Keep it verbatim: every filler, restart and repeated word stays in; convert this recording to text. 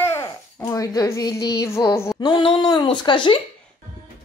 Ой, довели Вову. Ну-ну-ну ему скажи.